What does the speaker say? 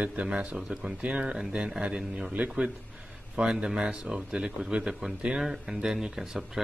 Get the mass of the container and then add in your liquid. Find the mass of the liquid with the container, and then you can subtract.